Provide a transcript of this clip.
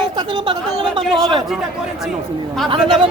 তাদের নামে মামলা হবে।